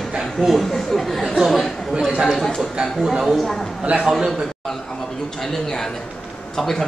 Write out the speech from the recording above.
การพูดอย่างส้มเนี่ยผมเห็นได้ชัดเลยฝึกฝนการพูดแล้วตอนแรกเขาเริ่มไปเอามาประยุกต์ใช้เรื่องงานเนี่ยเขาไปทำ